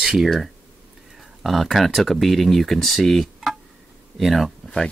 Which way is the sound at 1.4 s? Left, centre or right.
Centre.